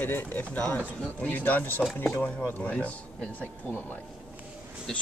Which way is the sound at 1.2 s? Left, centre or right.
Left.